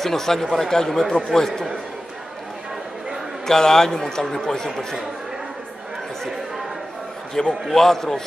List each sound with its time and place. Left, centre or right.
0.0 s a man's voice: centre
3.4 s a man's voice: centre
7.3 s a man's voice: centre